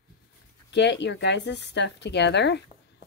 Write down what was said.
Get your guys' stuff together.